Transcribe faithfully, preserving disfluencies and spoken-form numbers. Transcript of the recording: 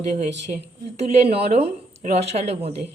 হয়েছে, তুলে নরম রসালো বোঁদে।